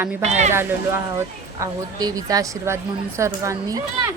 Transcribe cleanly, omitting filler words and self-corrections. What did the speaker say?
आम्ही बाहेर आलेलो आहोत. देवीचा आशीर्वाद म्हणून सर्वांनी.